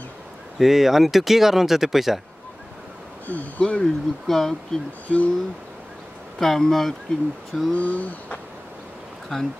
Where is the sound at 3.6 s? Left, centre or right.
Left.